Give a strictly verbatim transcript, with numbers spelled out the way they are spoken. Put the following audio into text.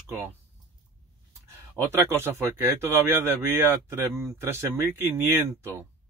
Otra cosa fue que él todavía debía trece mil quinientos.